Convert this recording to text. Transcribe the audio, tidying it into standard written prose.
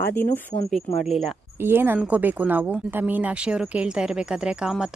ಆದಿನೂ phone pick ಮಾಡಲಿಲ್ಲ. ಏನ್ ಅನ್ಕೋಬೇಕು ನಾವು ಅಂತ ಮೀನಾಕ್ಷಿ ಅವರು ಕೇಳ್ತಾ ಇರಬೇಕಾದ್ರೆ ಕಾಮತ್.